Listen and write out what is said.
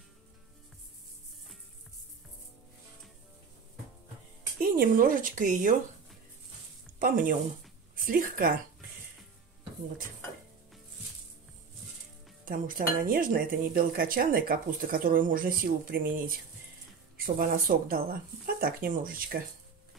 И немножечко ее помнем. Слегка. Вот. Потому что она нежная, это не белокочанная капуста, которую можно силу применить, чтобы она сок дала. А так немножечко.